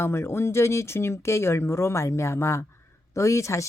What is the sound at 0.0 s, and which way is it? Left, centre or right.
Speech, left.